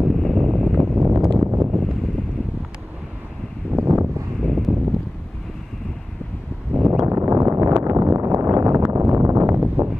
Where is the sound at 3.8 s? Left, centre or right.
Right.